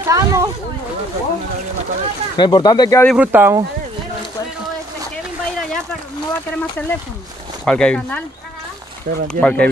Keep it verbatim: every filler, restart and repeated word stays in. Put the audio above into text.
Lo importante es que disfrutamos. Pero, pero este Kevin va a ir allá, pero no va a querer más teléfono. ¿Cuál Kevin? Canal. ¿Cuál Kevin?